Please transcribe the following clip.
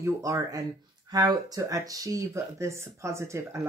You are and how to achieve this positive.